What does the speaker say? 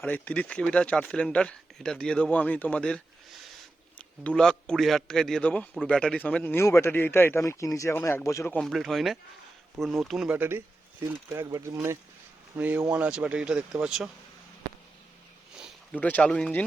আর এই 30 কেবিটা 4 সিলিন্ডার, এটা দিয়ে দেবো আমি তোমাদের 2,20,000 টাকায় দিয়ে দেবো, পুরো ব্যাটারি সমেত, নিউ ব্যাটারি। এটা আমি কিনেছি, এখনও এক বছরও কমপ্লিট হয়নি, পুরো নতুন battery, seal pack battery, মানে A1 আছে ব্যাটারিটা, দেখতে পাচ্ছ। দুটো চালু ইঞ্জিন।